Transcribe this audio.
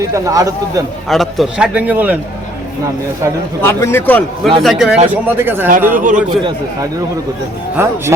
78 দেন। 78। 60 ভেঙে বলেন। না মিয়া, 60-এর উপরে। পারবেন নি কোন? ষাটের উপরে করতে আছে, 60-এর উপরে করতে আছে। হ্যাঁ।